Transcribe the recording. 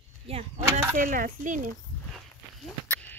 Ya, ahora hacer las líneas.